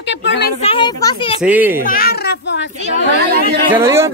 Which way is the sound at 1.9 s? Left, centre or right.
Left.